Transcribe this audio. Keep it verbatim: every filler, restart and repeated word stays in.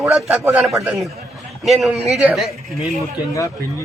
కూడా తక్కువ కనపడుతుంది మీకు. నేను మీడియా అంటే మెయిన్ ముఖ్యంగా పెళ్లి.